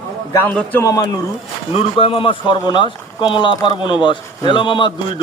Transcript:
গান হচ্ছে মামা নুরু, নুরু কয় মামা সর্বনাশ, কমলা আপার বনবাস, এলো মামা দুই।